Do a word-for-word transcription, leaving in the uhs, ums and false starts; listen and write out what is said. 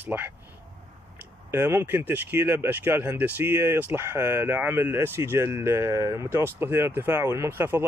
يصلح. ممكن تشكيله بأشكال هندسية، يصلح لعمل الأسيجة المتوسطة الارتفاع والمنخفضة.